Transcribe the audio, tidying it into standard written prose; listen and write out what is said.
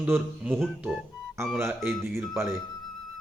সুন্দর মুহূর্ত আমরা এই দিঘির পাড়ে।